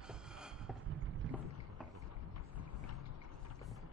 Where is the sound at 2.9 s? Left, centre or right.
Left.